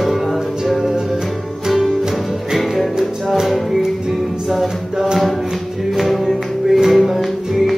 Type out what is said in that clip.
ผ่านเจอ เพียงแค่เดินทางเพียงหนึ่งสัปดาห์หนึ่งเดือนหนึ่งปีมันมี